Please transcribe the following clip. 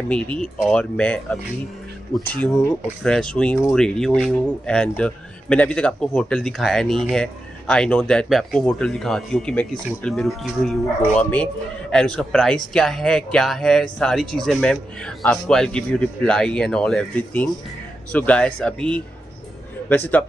मेरी और मैं अभी उठी हूँ और फ्रेश हुई हूँ, रेडी हुई हूँ एंड मैंने अभी तक आपको होटल दिखाया नहीं है। I know that मैं आपको होटल दिखाती हूँ कि मैं किस होटल में रुकी हुई हूँ गोवा में एंड उसका प्राइस क्या है, क्या है, सारी चीज़ें मैं आपको I give you reply and all everything. So guys, अभी वैसे तो।